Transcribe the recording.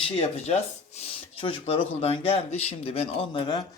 Yapacağız. Çocuklar okuldan geldi. Şimdi ben onlara